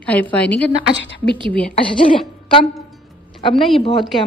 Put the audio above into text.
Hi fi नहीं करना। अच्छा, बिक्की भी है। अच्छा जल्दी आ, कम। अब ना ये बहुत।